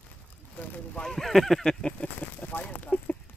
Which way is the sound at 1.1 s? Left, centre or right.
Centre.